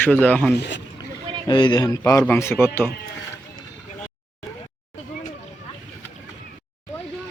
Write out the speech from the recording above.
সোজা এখন এই দেখেন পাওয়ার ভাঙছে কত।